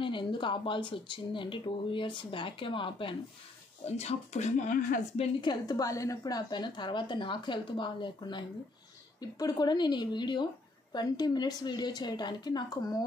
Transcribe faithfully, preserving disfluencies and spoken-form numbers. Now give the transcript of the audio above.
నేను ఎందుకు ఆపాల్సి వచ్చింది అంటే two years back ఏమో ఆపాను. కొంచెం అప్పుడు మా హస్బెండ్కి హెల్త్ బాగాలేనప్పుడు ఆపాను, తర్వాత నాకు హెల్త్ బాగాలేకుండా అయింది. ఇప్పుడు కూడా నేను ఈ video twenty minutes video చేయడానికి నాకు మోర్.